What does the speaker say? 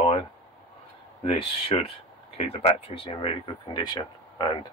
This should keep the batteries in really good condition and